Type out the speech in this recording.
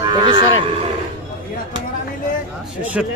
দেখি সরেন। 66।